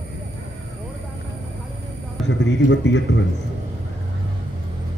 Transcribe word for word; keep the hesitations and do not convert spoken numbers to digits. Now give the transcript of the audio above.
ഇരുപത്തിയെട്ട് റൺസ്.